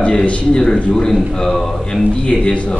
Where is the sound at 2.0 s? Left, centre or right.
Left.